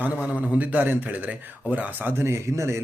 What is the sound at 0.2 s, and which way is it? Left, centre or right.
Speech, right.